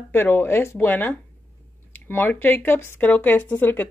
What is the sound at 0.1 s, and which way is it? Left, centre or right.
Speech, left.